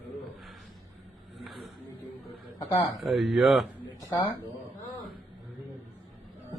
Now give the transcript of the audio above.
అక్క. అయ్యో. అక్క.